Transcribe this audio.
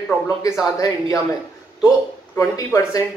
problem के साथ है इंडिया में, तो 20%